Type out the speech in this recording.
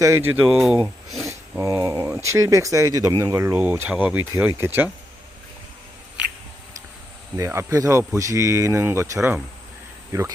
사이즈도 700 사이즈 넘는 걸로 작업이 되어 있겠죠? 네, 앞에서 보시는 것처럼 이렇게.